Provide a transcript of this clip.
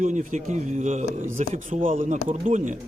Які зафіксували на кордоні.